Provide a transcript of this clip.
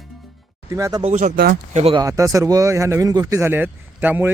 तुम्ही आता बघू शकता, हे बघा, आता सर्व ह्या नवीन गोष्टी झाल्या आहेत, त्यामुळे.